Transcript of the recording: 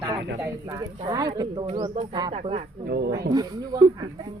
ได้เป็นตัวรถผู้ขาปึก โอ้ เห็นอยู่ว่างหัน